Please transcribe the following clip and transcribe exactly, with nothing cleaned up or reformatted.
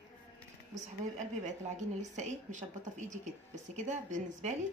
بصوا حبايب قلبي بقت العجينة لسه إيه مشبطه في ايدي كده، بس كده بالنسبة لي.